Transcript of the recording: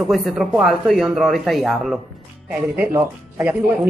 Questo è troppo alto, io andrò a ritagliarlo. Ok, vedete, l'ho tagliato in due.